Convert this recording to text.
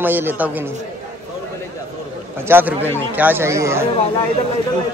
मैं ये लेता हूँ कि नहीं? 50 रुपये में क्या चाहिए यार?